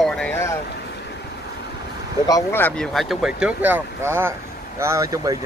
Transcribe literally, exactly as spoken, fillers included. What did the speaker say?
Này á, tụi con muốn làm gì phải chuẩn bị trước phải không? Đó, đó, phải chuẩn bị.